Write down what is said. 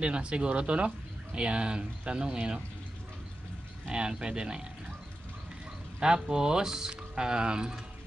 Pwede na siguro to, no? Ayan, tanong eh, no? Ayan, pwede na yan. Tapos,